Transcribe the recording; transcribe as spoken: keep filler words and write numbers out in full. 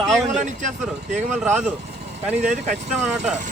తీగమలని ఇచ్చేస్తారు, తీగమల రాదు. కానీ ఇదైతే ఖచ్చితం అనమాట.